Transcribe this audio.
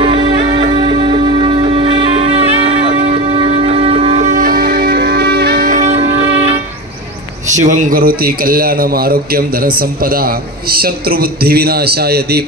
शुभं करोति कल्याणम आरोग्यम धनसंपदा शत्रुबुद्धी विनाशाय दीप.